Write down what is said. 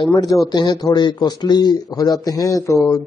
Assignment जो होते हैं थोड़े कॉस्टली हो जाते हैं, तो।